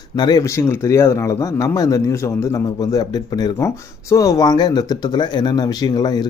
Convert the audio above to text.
நிறைய விஷயங்கள் தெரியாதனால தான் நம்ம இந்த நியூஸை வந்து நம்ம இப்போ வந்து அப்டேட் பண்ணியிருக்கோம். ஸோ வாங்க, இந்த திட்டத்தில் என்னென்ன விஷயங்கள்லாம் இருக்குது.